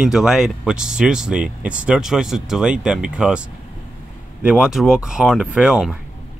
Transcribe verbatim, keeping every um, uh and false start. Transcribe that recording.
Delayed, which seriously, it's their choice to delay them because they want to work hard on the film.